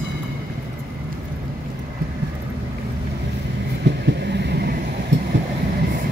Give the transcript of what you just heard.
(no speech)